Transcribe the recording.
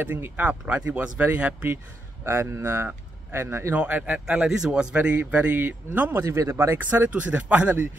Getting it up, right? He was very happy, and you know, and like this, he was very, very not motivated, but excited to see that finally.